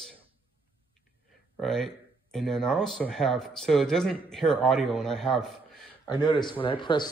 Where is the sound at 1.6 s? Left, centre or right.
Centre.